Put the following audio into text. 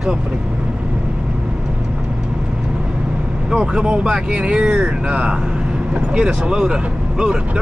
Company. Gonna come on back in here and get us a load of dirt.